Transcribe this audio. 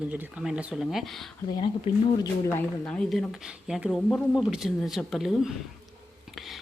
சொல்லி கமெண்ட்டில் சொல்லுங்கள். அது எனக்கு பின்னொரு ஜோடி வாங்கி தந்தாங்க. இது எனக்கு ரொம்ப ரொம்ப பிடிச்சிருந்தது செப்பல்.